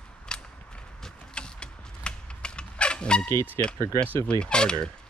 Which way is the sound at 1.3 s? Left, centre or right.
Left.